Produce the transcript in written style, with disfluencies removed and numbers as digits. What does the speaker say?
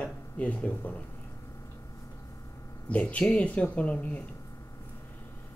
Este o colonie. De ce este o colonie?